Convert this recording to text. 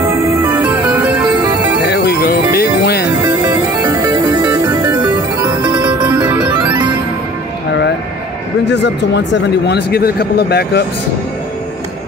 There we go. Big win. All right. Brings us up to 171. Let's give it a couple of backups.